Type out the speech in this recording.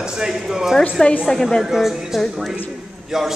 First base, second base, third base. Y'all are.